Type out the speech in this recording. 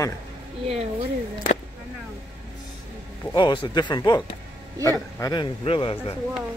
On it. Yeah, what is that? I know. Oh, it's a different book. Yeah. I didn't realize that. Well.